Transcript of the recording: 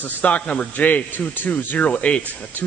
This is stock number J2208, a